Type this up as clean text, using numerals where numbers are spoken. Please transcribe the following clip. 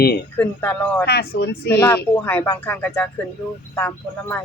ขึ้นตลอด 504 เวลาปู่ให้บางครั้งก็จะขึ้นอยู่ตามผลไม้